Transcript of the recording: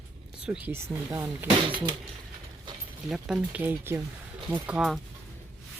Сухі сніданки різні для панкейків, мука.